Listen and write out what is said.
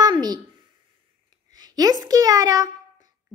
Mummy. Yes Kiara.